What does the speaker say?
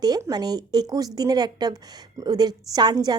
মানে 21 দিনের একটা ওদের চান।